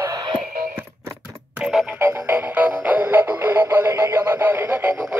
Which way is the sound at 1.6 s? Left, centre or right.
Centre.